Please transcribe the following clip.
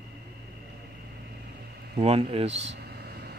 One is.